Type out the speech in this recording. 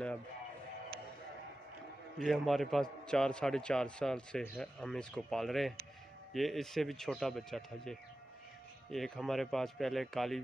अब ये हमारे पास 4-4.5 साल से है, हम इसको पाल रहे हैं। ये इससे भी छोटा बच्चा था। ये एक हमारे पास पहले काली।